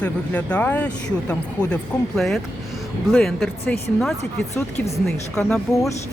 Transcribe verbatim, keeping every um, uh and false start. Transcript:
Це виглядає, що там входить в комплект. Блендер цей сімнадцять відсотків знижка на Bosch.